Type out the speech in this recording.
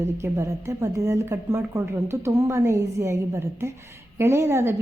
ಬರುತ್ತೆ. ಮಧ್ಯದಲ್ಲಿ ಕಟ್ ಮಾಡಿಕೊಂಡ್ರಂತೂ ತುಂಬಾ ಈಸಿಯಾಗಿ ಬರುತ್ತೆ. ಎಳೆಯದಾದ.